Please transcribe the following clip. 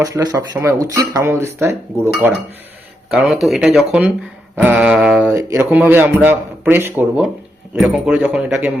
মশলা সবসময় উচিত হামলদিস্তায় গুঁড়ো করা, কারণ তো এটা যখন এরকমভাবে আমরা প্রেস করব, এরকম করে যখন এটাকে